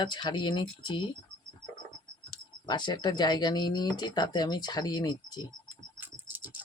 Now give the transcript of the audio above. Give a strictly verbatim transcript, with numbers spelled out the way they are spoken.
ছাড়িয়ে নিচ্ছি। পাশে একটা জায়গা নিয়ে নিয়েছি, তাতে আমি ছাড়িয়ে নিচ্ছি।